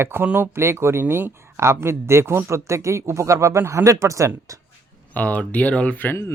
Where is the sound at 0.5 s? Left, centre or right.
Right.